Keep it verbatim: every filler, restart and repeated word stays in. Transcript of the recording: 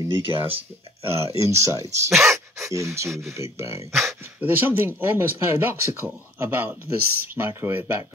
Unique ass, uh, insights into the Big Bang. But there's something almost paradoxical about this microwave background.